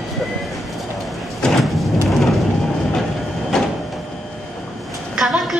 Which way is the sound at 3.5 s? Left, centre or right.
Centre.